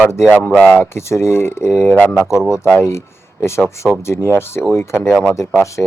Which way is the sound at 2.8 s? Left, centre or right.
Left.